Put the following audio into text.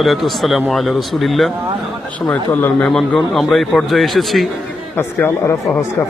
আসসালামু আলা রাসূলিল্লাহ। সম্মানিত আল্লাহর মেহমানগণ, আমরা এই পর্যায়ে এসেছি আজকে আল আরাফাহ হজ।